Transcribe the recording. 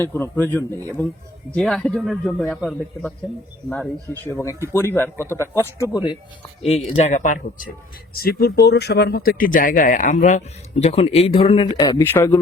কোনো প্রয়োজন নেই। এবং যে আয়োজনের জন্য আপনারা দেখতে পাচ্ছেন নারী, শিশু এবং একটি পরিবার কতটা কষ্ট করে এই জায়গা পার হচ্ছে। শ্রীপুর পৌরসভার মতো একটি জায়গায় আমরা যখন এই ধরনের বিষয়গুলো।